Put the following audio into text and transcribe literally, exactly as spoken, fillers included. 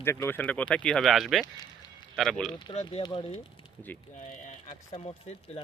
Exact লোকেশনটা কোথায়, কীভাবে আসবে তারা বলুন। উত্তরা দিয়াবাড়ি। জি। আকসা মসজিদ।